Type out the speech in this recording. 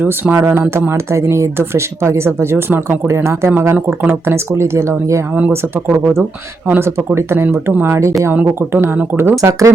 Juice ಮಾಡೋಣ ಅಂತ ಮಾಡ್ತಾ ಇದ್ದೀನಿ. ಎದ್ದು ಫ್ರೆಶ್ ಅಪ್ ಆಗಿ ಸ್ವಲ್ಪ ಜ್ಯೂಸ್ ಮಾಡ್ಕೊಂಡು ಕುಡಿಯೋಣ. ಮತ್ತೆ ಮಗನೂ ಕುಡ್ಕೊಂಡು ಹೋಗ್ತಾನೆ, ಸ್ಕೂಲ್ ಇದೆಯಲ್ಲ ಅವನಿಗೆ, ಅವನಿಗೂ ಸ್ವಲ್ಪ ಕೊಡ್ಬೋದು, ಅವನು ಸ್ವಲ್ಪ ಕುಡಿತಾನೆ ಅಂದ್ಬಿಟ್ಟು ಮಾಡಿ ಅವನಿಗೂ ಕೊಟ್ಟು ನಾನು ಕುಡಿದು ಸಕ್ಕರೆ.